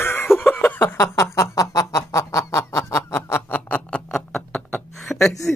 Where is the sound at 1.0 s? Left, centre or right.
Left.